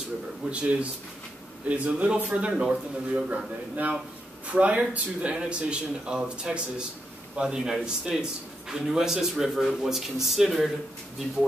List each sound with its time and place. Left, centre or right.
0.5 s speech: right
3.3 s speech: right; by 10.7 s centre